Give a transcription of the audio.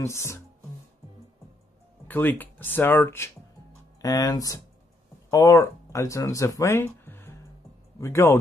Click search, and or alternative way, we go